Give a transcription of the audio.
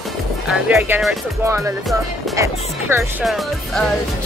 And we are getting ready to go on a little excursion.